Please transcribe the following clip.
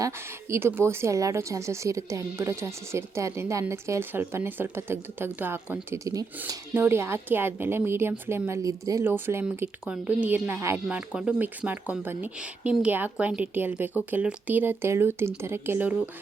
ಇದು ಬೋಸಿ ಅಲ್ಲಾಡೋ ಚಾನ್ಸಸ್ ಇರುತ್ತೆ, ಅಂಟ್ಬಿಡೋ ಚಾನ್ಸಸ್ ಇರುತ್ತೆ. ಅದರಿಂದ ಅನ್ನದ ಕೈಯಲ್ಲಿ ಸ್ವಲ್ಪನೇ ಸ್ವಲ್ಪ ತೆಗೆದು ತೆಗೆದು ಹಾಕ್ಕೊತಿದ್ದೀನಿ ನೋಡಿ. ಹಾಕಿ ಆದಮೇಲೆ ಮೀಡಿಯಮ್ ಫ್ಲೇಮಲ್ಲಿದ್ದರೆ ಲೋ ಫ್ಲೇಮಿಗೆ ಇಟ್ಕೊಂಡು ನೀರನ್ನ ಆ್ಯಡ್ ಮಾಡಿಕೊಂಡು ಮಿಕ್ಸ್ ಮಾಡ್ಕೊಂಡು ಬನ್ನಿ. ನಿಮ್ಗೆ ಯಾವ ಕ್ವಾಂಟಿಟಿಯಲ್ಲಿ ಬೇಕು. ಕೆಲವರು ತೀರಾ ತೆಳು ತಿಂತಾರೆ, ಕೆಲವರು.